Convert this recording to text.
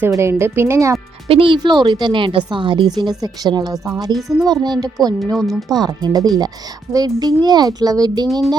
ഇവിടെ ഉണ്ട്. പിന്നെ ഈ ഫ്ലോറിൽ തന്നെയാണ് കേട്ടോ സാരീസിന്റെ സെക്ഷനുള്ളത്. സാരീസ് എന്ന് പറഞ്ഞാൽ എന്റെ പൊന്നൊന്നും പറയേണ്ടതില്ല. വെഡ്ഡിങ്ങിന്റെ.